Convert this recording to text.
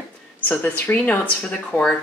So the three notes for the chord.